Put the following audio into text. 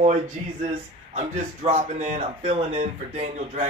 Boy Jesus. I'm just dropping in. I'm filling in for Daniel Dragon.